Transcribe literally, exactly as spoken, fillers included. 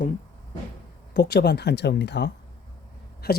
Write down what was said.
복잡한 한자어입니다.